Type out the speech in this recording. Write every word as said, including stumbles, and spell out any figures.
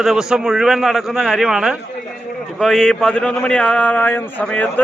ദിവസം മുഴുവൻ നടക്കുന്ന കാര്യമാണ്. ഇപ്പോൾ ഈ പതിനൊന്ന് മണി ആറായ സമയത്ത്.